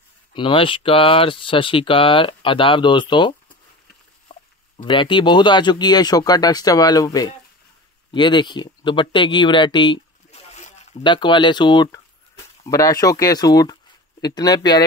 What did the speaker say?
नमस्कार, सत श्री अकाल, आदाब दोस्तों। वैरायटी बहुत आ चुकी है अशोका टेक्सटाइल वालों पे। ये देखिए दुपट्टे की वैरायटी, डक वाले सूट, ब्राशो के सूट, इतने प्यारे।